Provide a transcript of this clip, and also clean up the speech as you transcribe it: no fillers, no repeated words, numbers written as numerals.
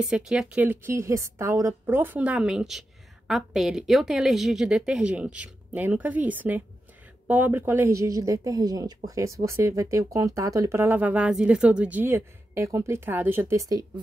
Esse aqui é aquele que restaura profundamente a pele. Eu tenho alergia de detergente, né? Nunca vi isso, né? Pobre com alergia de detergente, porque se você vai ter o contato ali para lavar vasilha todo dia, é complicado. Eu já testei